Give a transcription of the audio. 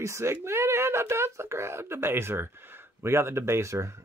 Signet and a Debaser. We got the Debaser.